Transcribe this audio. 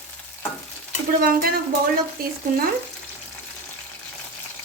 ఇప్పుడు వంకాయను ఒక బౌల్లోకి తీసుకుందాం.